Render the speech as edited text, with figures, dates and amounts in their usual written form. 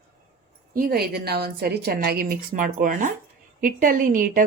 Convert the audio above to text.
ಈಗ ಇದನ್ನು ಒಂದ್ಸರಿ ಚೆನ್ನಾಗಿ ಮಿಕ್ಸ್ ಮಾಡ್ಕೊಳ್ಳೋಣ. ಹಿಟ್ಟಲ್ಲಿ ನೀಟಾಗಿ.